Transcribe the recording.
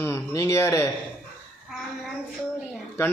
நீங்கள் யார்? நான் சூர்யா.